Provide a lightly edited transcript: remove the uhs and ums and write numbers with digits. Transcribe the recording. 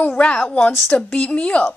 Rat wants to beat me up.